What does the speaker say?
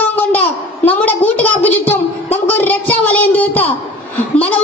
കൊണ്ട് നമ്മുടെ കൂട്ടുകാർക്ക് ചുറ്റും നമുക്കൊരു രക്ഷാവലയം തീർത്ത്.